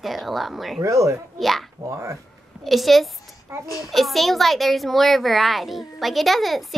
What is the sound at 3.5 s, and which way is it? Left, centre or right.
Speech, right.